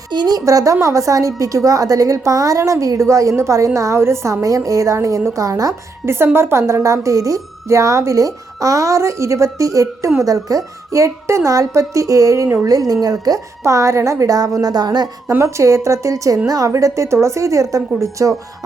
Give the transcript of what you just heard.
ഇനി വ്രതം അവസാനിപ്പിക്കുക അതല്ലെങ്കിൽ പാരണ വീടുക എന്ന് പറയുന്ന ആ ഒരു സമയം ഏതാണ് എന്ന് കാണാം. ഡിസംബർ 12-ാം തീയതി രാവിലെ 6:28 മുതൽക്ക് 8:47 നിങ്ങൾക്ക് പാരണ വിടാവുന്നതാണ്. നമ്മൾ ക്ഷേത്രത്തിൽ ചെന്ന് അവിടുത്തെ തുളസി തീർത്ഥം കുടിച്ചോ.